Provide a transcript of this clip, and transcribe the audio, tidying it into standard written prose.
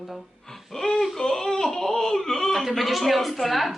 A ty będziesz miał 100 lat?